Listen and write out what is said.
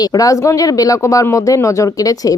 রাজগঞ্জের বেলাকোবার মধ্যে নজর কেড়েছে।